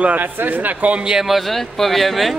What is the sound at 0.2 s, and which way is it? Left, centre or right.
Speech, right.